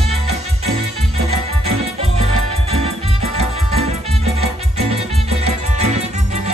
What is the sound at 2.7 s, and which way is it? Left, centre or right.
Music, centre.